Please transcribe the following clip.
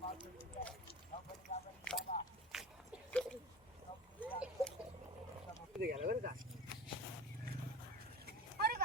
गेला बरं का.